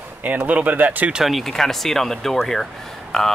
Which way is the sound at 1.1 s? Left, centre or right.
Centre.